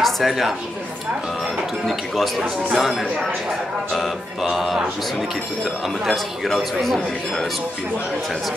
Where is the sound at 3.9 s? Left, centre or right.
Centre.